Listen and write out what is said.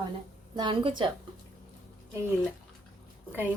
അവന് ഇതാൺകൊച്ചാ, കൈയില്ല, കൈ.